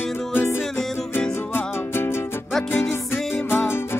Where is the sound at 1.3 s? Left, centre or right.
Left.